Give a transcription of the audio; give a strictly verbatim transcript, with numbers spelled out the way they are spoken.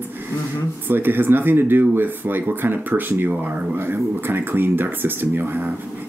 Mm-hmm. It's like it has nothing to do with like what kind of person you are, what kind of clean duct system you'll have.